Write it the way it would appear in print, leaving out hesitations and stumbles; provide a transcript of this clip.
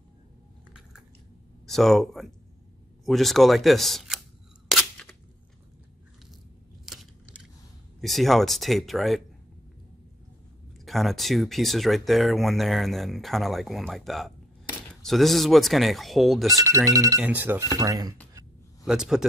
So we'll just go like this. You see how it's taped, right? Kind of two pieces right there, one there, and then kind of like one like that. So this is what's going to hold the screen into the frame. Let's put this.